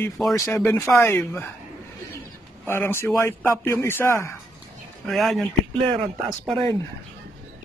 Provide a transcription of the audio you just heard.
475. Parang si White Top yung isa. Ayan, yung tipler, ang taas pa rin.